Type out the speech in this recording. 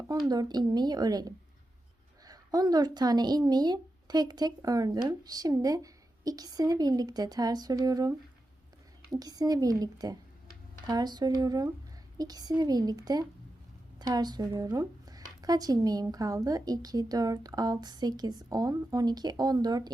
14 ilmeği örelim. 14 tane ilmeği tek tek ördüm. Şimdi ikisini birlikte ters örüyorum. İkisini birlikte ters örüyorum. İkisini birlikte ters örüyorum. Kaç ilmeğim kaldı? 2, 4, 6, 8, 10, 12, 14.